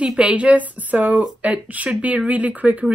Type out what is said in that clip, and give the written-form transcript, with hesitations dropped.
Pages, so it should be a really quick